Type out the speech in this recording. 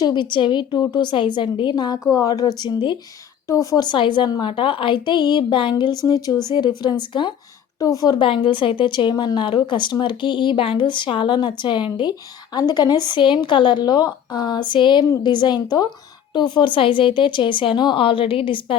చూపించేవి 2-2 size అండి. నాకు order వచ్చింది 2-4 సైజ్ అనమాట. అయితే ఈ బ్యాంగిల్స్ని చూసి రిఫరెన్స్గా 2-4 బ్యాంగిల్స్ అయితే చేయమన్నారు కస్టమర్కి. ఈ బ్యాంగిల్స్ చాలా నచ్చాయండి. అందుకనే సేమ్ కలర్లో సేమ్ డిజైన్తో 2-4 సైజ్ అయితే చేశాను. Already dispatch.